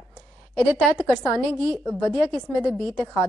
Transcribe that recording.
एह्दे तैह्त करसानें गी बधिया किस्में दे बीऽ ते खाद।